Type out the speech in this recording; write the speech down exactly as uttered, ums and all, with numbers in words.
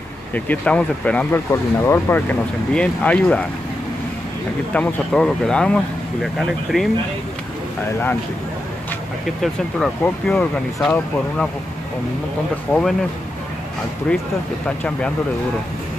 Y aquí estamos esperando al coordinador para que nos envíen a ayudar. Aquí estamos a todo lo que damos. Culiacán Extreme, adelante. Aquí está el centro de acopio organizado por, una, por un montón de jóvenes altruistas que están chambeándole duro.